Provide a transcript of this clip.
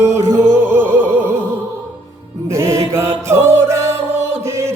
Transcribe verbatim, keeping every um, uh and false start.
내가 돌아오기.